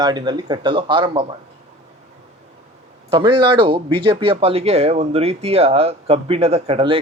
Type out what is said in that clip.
ತಮಿಳುನಾಡಿನಲ್ಲಿ ಕಟ್ಟಲು ಆರಂಭ ಮಾಡಿದೆ. ತಮಿಳುನಾಡು ಬಿಜೆಪಿಯ ಪಾಲಿಗೆ ಒಂದು ರೀತಿಯ ಕಬ್ಬಿಣದ ಕಡಲೆ.